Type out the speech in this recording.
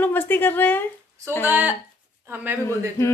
लोग मस्ती कर रहे हैं। सो गाइस, हाँ मैं भी बोल देती हूँ।